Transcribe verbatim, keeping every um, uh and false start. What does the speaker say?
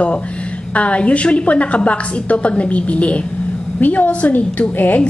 Uh, usually po nakabox ito pag nabibili. We also need two eggs.